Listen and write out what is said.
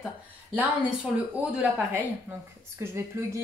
Là, on est sur le haut de l'appareil, donc ce que je vais plugger.